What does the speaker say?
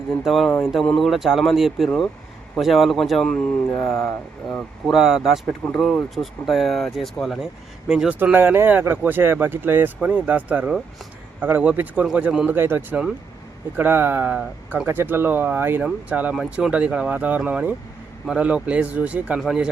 ఇంతకుముందు కూడా చాలామంది చెప్పిర్రు, కోసే వాళ్ళు కొంచెం కూర దాచిపెట్టుకుంటారు, చూసుకుంటా చేసుకోవాలని. మేము చూస్తుండగానే అక్కడ కోసే బకెట్లో వేసుకొని దాస్తారు. అక్కడ కోపించుకొని కొంచెం ముందుకైతే వచ్చినాం. ఇక్కడ కంక చెట్లలో ఆగినాం. చాలా మంచిగా ఉంటుంది ఇక్కడ వాతావరణం అని మరో ప్లేస్ చూసి కన్ఫర్మ్ చేసి.